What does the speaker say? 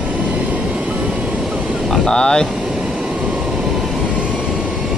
Santai.